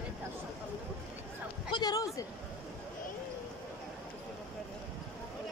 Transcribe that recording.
خد يا روزي.